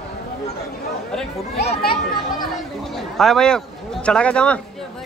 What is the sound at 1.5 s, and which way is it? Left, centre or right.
Speech, left.